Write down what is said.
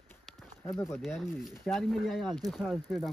अबे को यार प्यारी मेरी आई हाल से पेड़ा।